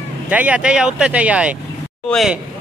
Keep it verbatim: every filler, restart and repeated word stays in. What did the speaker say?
चाहिए चाहिए उत्ते चाहिए है। ओए।